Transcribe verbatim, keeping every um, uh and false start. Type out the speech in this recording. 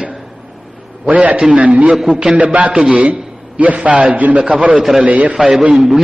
Wala yatinna ni ye ku kende baake je ye fa junube kafaro tarale ye fa ye bo.